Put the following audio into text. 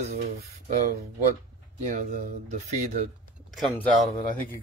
Of what, you know, the feed that comes out of it. I think you